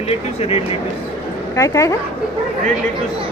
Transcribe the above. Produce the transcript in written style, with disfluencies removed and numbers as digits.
Lettuce आहे, red lettuce. काय काय काय? Red lettuce.